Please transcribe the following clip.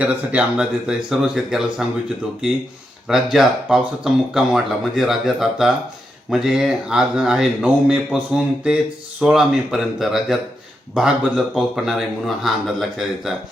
शेतकऱ्यासाठी अंदाज येत आहे. सर्व शेतकऱ्याला सांगू इच्छितो की राज्यात पावसाचा मुक्काम वाढला, म्हणजे राज्यात आता म्हणजे आज आहे 9 मे पासून ते 16 मे पर्यंत राज्यात भाग बदलत पाऊस पडणार आहे, म्हणून हा अंदाज लक्षात घ्यायचा.